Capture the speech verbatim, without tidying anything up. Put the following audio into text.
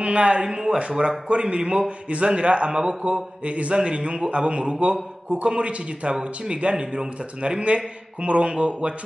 Umwarimu ashobora gukora imirimo izanira amaboko, izanira inyungu abo mu rugo, kuko muri iki gitabo cy'Imigani mirongo itatu na rimwe ku murongo wa.